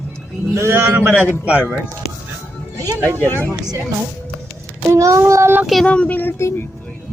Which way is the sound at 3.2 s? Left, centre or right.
Left.